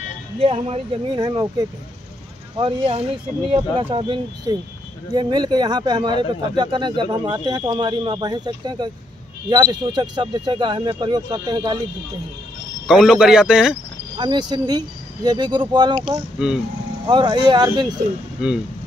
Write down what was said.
ये हमारी ज़मीन है मौके पे, और ये अनिल सिंह और प्लस अरविंद सिंह ये मिल के यहाँ पे हमारे पे कब्जा करना। जब हम आते हैं तो हमारी माँ बहन सकते हैं कि याद सूचक शब्द से हमें प्रयोग करते हैं, गाली देते हैं। कौन लोग गरियाते हैं? अमित सिंधी, ये भी ग्रुप वालों का, और ये अरविंद सिंह।